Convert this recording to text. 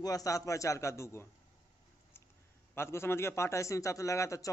गो, 7/4 का 2 गो। बात को समझ गए। पाटा इस हिसाब से लगा तो।